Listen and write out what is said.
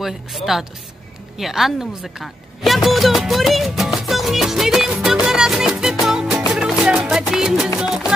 Статус. Я Анна Музыкант. Я буду курить солнечный дым, стекла разных цветов соберутся в один.